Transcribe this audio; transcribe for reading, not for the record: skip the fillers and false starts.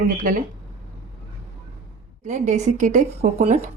घेतलेले desiccated coconut.